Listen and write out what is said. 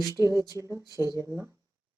বৃষ্টি হয়েছিল সেই জন্য।